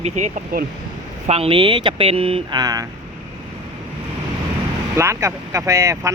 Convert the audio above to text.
BTS ครับทุกคน ฝั่งนี้จะเป็น ร้านกาแฟฟัน